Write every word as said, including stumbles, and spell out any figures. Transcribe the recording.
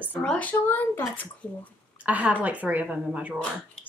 Brush on? That's cool. I have like three of them in my drawer.